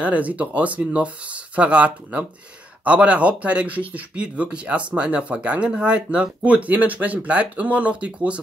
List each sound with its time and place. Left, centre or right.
0.0 s speech: centre